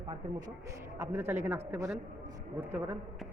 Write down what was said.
পার্কের মতো। আপনারা চাইলে এখানে আসতে পারেন, ঘুরতে পারেন।